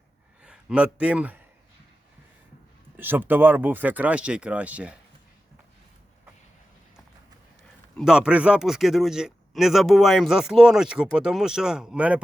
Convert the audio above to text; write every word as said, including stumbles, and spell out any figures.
над тим, щоб товар був все краще і краще. Да, при запуску, друзі, не забуваємо заслоночку, тому що в мене.